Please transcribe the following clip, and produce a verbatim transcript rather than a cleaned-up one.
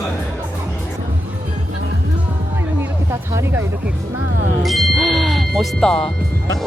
아, 여기 이렇게 다 다리가 이렇게 있구나. 멋있다.